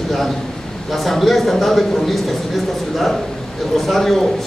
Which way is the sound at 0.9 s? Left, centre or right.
Centre.